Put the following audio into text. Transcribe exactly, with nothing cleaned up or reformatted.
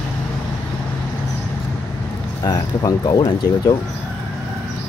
À, cái phần cũ nè anh chị cô chú.